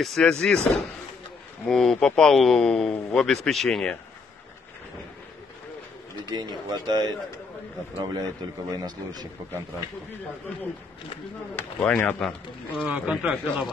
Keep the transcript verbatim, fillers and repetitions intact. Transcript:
Связист попал в обеспечение. Людей не хватает, отправляют только военнослужащих по контракту. Понятно. Контракт.